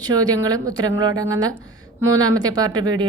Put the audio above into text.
ചോദ്യങ്ങളും ഉത്തരങ്ങളും അടങ്ങുന്ന മൂന്നാമത്തെ പാർട്ട് വീഡിയോ.